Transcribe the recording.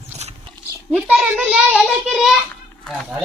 ನಿಂತಾರ ಅಂದ್ರಲ್ಲ, ಎಲ್ಲಿ ಹಾಕಿರಿ?